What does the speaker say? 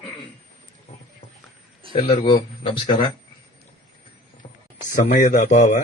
ಎಲ್ಲರಿಗೂ ನಮಸ್ಕಾರ. ಸಮಯದ ಅಭಾವ.